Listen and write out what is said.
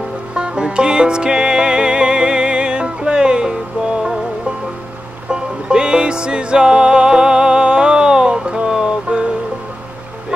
The kids can't play ball. The bases are all covered.